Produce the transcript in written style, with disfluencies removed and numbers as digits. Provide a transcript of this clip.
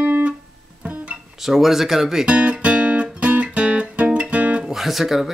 So what is it going to be? What is it going to